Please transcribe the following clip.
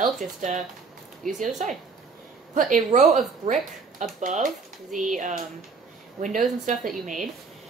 Just use the other side. Put a row of brick above the windows and stuff that you made.